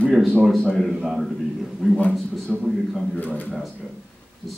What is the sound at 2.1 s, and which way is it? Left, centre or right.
Speech, centre.